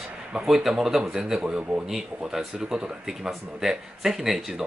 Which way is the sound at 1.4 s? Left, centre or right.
Right.